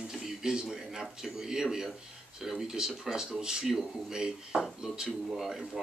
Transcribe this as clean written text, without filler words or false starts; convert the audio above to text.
To be vigilant in that particular area so that we can suppress those few who may look to embark.